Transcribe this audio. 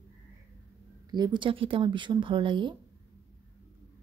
লেবু চা খেতে আমার ভীষণ ভালো লাগে।